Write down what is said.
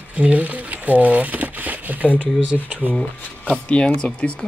Milled for, I plan to use it to cut the ends of this guy.